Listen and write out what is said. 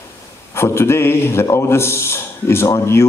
For today, the onus is on you.